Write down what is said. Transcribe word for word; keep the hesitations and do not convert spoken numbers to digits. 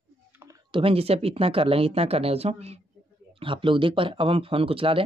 तो फ्रेंड जैसे आप इतना कर लेंगे, इतना करने दोस्तों आप लोग देख पा रहे हैं। अब हम फ़ोन को चला रहे हैं।